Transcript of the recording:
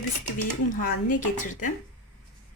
Bisküviyi un haline getirdim.